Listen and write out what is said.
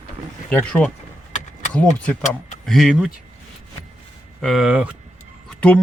Якщо хлопці там гинуть, хто